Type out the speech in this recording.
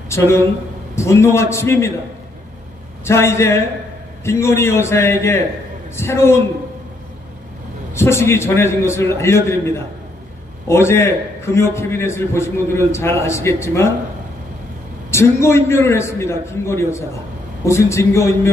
저는 분노가 치밉니다. 자, 이제 김건희 여사에게 새로운 소식이 전해진 것을 알려드립니다. 어제 금요 캐비넷을 보신 분들은 잘 아시겠지만 증거인멸을 했습니다. 김건희 여사가. 무슨 증거인멸?